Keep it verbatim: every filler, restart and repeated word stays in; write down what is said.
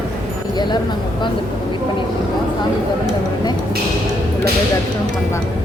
இங்கே எல்லோரும் நாங்கள் உட்காந்துருக்கோம், வெயிட் பண்ணிட்டு இருக்கோம். சாமி திறந்த உடனே உள்ளே போய் தரிசனம் பண்ணலாம்.